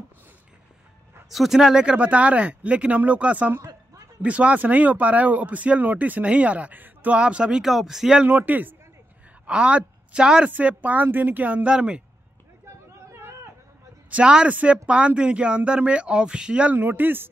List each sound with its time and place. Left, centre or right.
1.3 s speech: centre; by 3.5 s right
3.5 s a sound: right
4.2 s speech: right
7.2 s a woman's voice: centre
7.6 s speech: centre
8.3 s speech: right
9.5 s a woman's voice: centre
10.5 s speech: right
11.7 s a woman's voice: centre
13.1 s a sound: right
14.1 s a woman's voice: centre
16.7 s speech: right